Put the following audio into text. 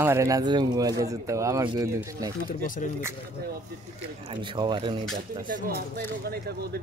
আমার না দিলে মোবাইলে জুতো, আমার কোনো দোষ নাই। তুই তোর বছরের আমি সবার নেই দেখতাছি।